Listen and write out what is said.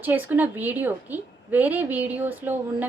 చేసుకున్న వీడియోకి వేరే వీడియోస్లో ఉన్న